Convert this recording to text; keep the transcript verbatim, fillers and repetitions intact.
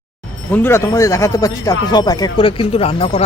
বন্ধুরা, তোমাদের দেখাতে পাচ্ছি, দেখো সব এক এক করে কিন্তু রান্না করা।